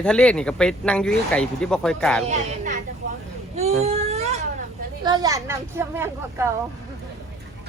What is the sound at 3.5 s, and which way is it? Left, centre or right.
Baby cry, centre.